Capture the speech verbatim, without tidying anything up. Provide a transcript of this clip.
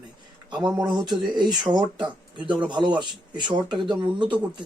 আমার মনে হচ্ছে যে এই শহরটা যদি আমরা ভালোবাসি, এই শহরটাকে যদি আমরা উন্নত করতে।